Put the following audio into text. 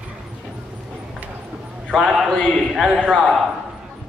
Trot, please, at a trot.